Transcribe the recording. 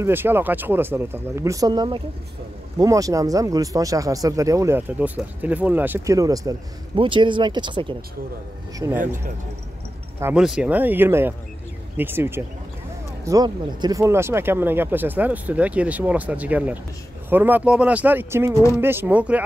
05 ga aloqa chiqaverasizlar, o'rtoqlar. Gulistondanmi aka? Bu mashinamiz ham Guliston shahar, Sirdaryo viloyati, do'stlar. Telefonlashib kelaverasizlar. Bu через bankka chiqsa kerak. Chiqaveradi. Tushunarli. Ha, bunisi ham, ha, 20 ham. Nexia 3. Zo'r, mana telefonlashib akam bilan gaplashasizlar, ustida kelishib olasizlar, jigarlar. Hurmatli obunachilar, 2015 мокрый.